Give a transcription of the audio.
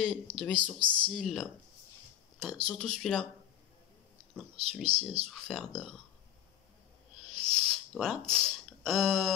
De mes sourcils, enfin, surtout celui-là. Celui-ci a souffert de... Voilà.